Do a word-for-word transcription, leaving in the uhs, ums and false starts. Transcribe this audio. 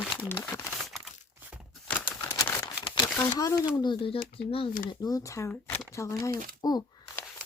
약간 하루 정도 늦었지만 그래도 잘 도착을 하였고.